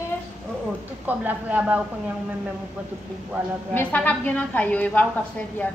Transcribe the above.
Oh oh, tout kòb la frè a ba ou kounye a ou menm menm ou pran tout pou al antre. Men sa k ap gen nan kay yo, e pa ou k ap sèvi avè.